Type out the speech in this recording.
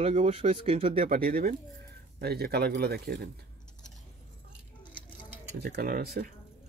লাগে অবশ্যই স্ক্রিনশট দিয়ে পাঠিয়ে দেবেন। এই যে কালারগুলো দেখিয়ে দেন, এই যে কালার আছে।